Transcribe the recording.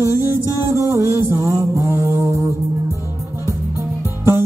지고 있어.